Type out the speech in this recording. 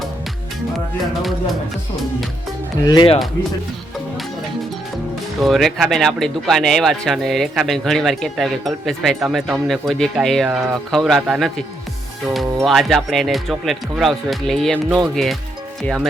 મારા ત્યાં 9,600 રૂપિયા. લ્યો. 20. તો રેખાબેન આપણી દુકાને આવ્યા છે અને રેખાબેન ઘણીવાર કહેતા હોય કે કલ્પેશભાઈ, તમે તો અમને કોઈ દી કાંઈ ખવડાવતા નથી, તો આજે આપણે એને ચોકલેટ ખવડાવશું એટલે એ એમ ન કહે કે અમે.